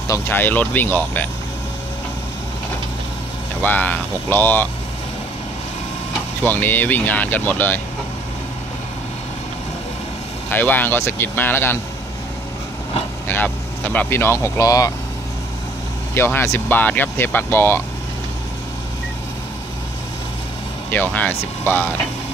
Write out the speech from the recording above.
ต้องใช้รถวิ่งออกแหละ แต่ว่า6ล้อ ช่วงนี้วิ่งงานกันหมดเลย ใครว่างก็สะกิดมาแล้วกัน นะครับสำหรับพี่น้อง6ล้อ เที่ยว50 บาทครับเทปากบ่อ เที่ยว50 บาท